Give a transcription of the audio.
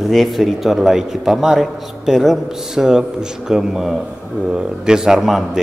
Referitor la echipa mare, sperăm să jucăm dezarmant.